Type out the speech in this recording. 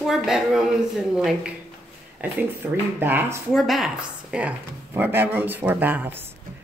4 bedrooms and like, I think 3 baths, 4 baths. Yeah, 4 bedrooms, 4 baths.